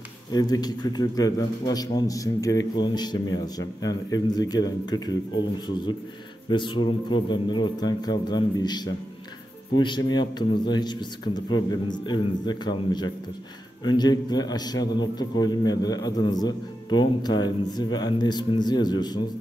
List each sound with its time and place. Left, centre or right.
0.3 s a man's voice: centre
6.5 s a man's voice: centre